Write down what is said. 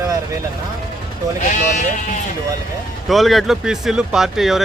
26,000 అన్న. టోల్ గేట్లు వాళ్ళవే, పీసీలు వాళ్ళవే. టోల్ గేట్లు, పీసీలు పార్టీ ఎవరైతే.